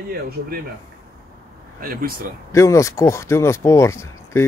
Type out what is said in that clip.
Не, уже время. А не, быстро. Ты у нас Koch, ты у нас повар. Ты.